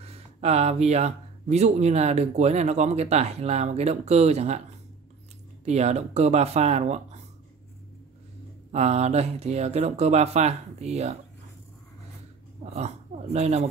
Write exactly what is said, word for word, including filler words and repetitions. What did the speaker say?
À, vì à, ví dụ như là đường cuối này nó có một cái tải là một cái động cơ chẳng hạn, thì à, động cơ ba pha đúng không ạ? À, đây thì cái động cơ ba pha thì à, đây là một.